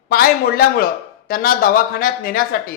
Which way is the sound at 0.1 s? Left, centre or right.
Left.